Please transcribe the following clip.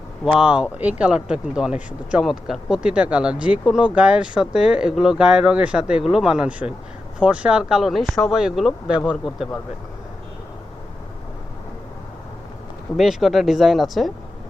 Wow, এই কালারটা কিন্তু অনেক সুন্দর, চমৎকার। প্রতিটা কালার যে কোনো গায়ের সাথে এগুলো, গায়ের রঙের সাথে এগুলো মানানসই। ফর্সা আর কালো নেই, সবাই এগুলো ব্যবহার করতে পারবে। বেশ কটা ডিজাইন আছে।